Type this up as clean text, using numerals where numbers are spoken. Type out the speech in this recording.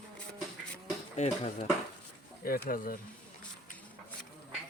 1000। 1000।